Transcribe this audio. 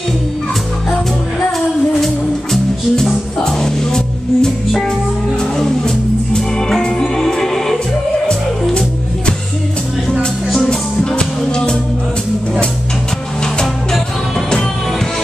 A little loving, just call on me. Just call on me. A little kissing, just call on me. No.